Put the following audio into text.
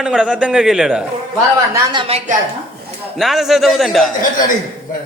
கூட சத்தம் கேட்கலடா. நாதஸ்வரத்தை ஊதண்டா.